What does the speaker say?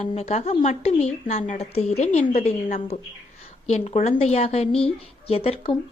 நன்மைக்காக மட்டுமே நான் நடத்துகிறேன் என்பதை நீ நம்பு. என் குழந்தையாக நீ எதற்கும்